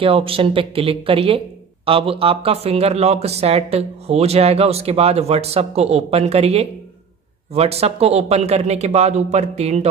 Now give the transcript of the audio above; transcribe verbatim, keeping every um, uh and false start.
के ऑप्शन पे क्लिक करिए। अब आपका finger lock set हो जाएगा। उसके बाद व्हाट्सएप को ओपन करिए। व्हाट्सएप को ओपन करने के बाद ऊपर तीन।